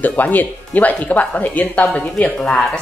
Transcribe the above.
Tượng quá nhiệt. Như vậy thì các bạn có thể yên tâm về cái việc là cái.